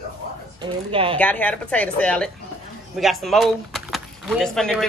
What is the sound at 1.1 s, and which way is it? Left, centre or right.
A woman's voice, centre.